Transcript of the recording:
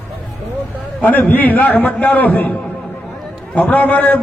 અને 20 લાખ મતદારો છે. આપણા અમારે.